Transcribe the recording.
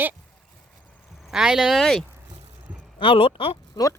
ไปเลย เอารถ เอารถ